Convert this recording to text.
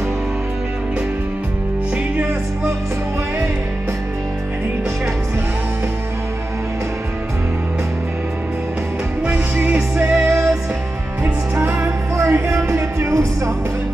She just looks away and he checks out. When she says it's time for him to do something,